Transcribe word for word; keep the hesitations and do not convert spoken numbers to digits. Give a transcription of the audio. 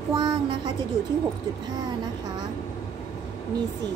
กว้างนะคะจะอยู่ที่ หกจุดห้า นะคะ มีสี่